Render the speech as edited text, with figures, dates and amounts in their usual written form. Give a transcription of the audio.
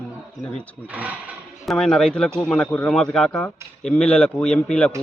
విన్నవించుకుంటున్నాం. రైతులకు మనకు రుణమాఫీ కాక ఎమ్మెల్యేలకు, ఎంపీలకు.